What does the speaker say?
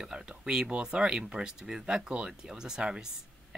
があると。We both are impressed with the quality of the service.